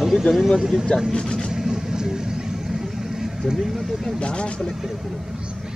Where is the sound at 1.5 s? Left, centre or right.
Centre.